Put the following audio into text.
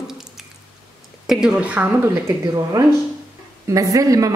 كديروا الحامض ولا كديروا الرنج، مازال الماء.